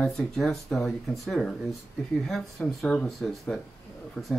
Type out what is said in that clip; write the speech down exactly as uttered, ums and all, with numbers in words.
I suggest uh, you consider is if you have some services that, uh, for example,